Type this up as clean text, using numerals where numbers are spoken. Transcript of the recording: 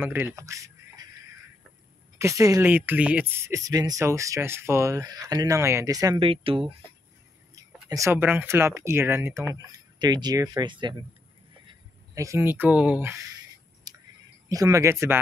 Mag-relax. Kasi lately, it's been so stressful. Ano na ngayon? December 2. And sobrang flop era nitong third year first sem. Like, hindi ko magets ba.